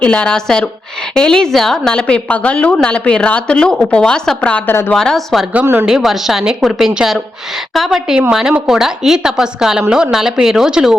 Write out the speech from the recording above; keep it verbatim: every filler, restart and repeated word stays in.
ఇలా రాశారు. ఎలీజా నలభై పగళ్ళు నలభై రాత్రులు ఉపవాస ప్రార్థన ద్వారా స్వర్గం నుండి వర్షాన్ని కురిపించారు. కాబట్టి మనము కూడా ఈ తపస్కాలంలో నలభై రోజులు.